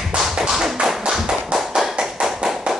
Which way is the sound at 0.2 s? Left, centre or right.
Centre.